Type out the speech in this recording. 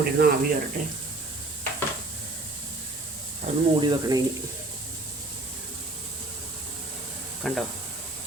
ഇരുന്ന് ആവി കയറട്ടെ. അതൊന്ന് മൂടി വെക്കണം ഇനി. കണ്ടോ?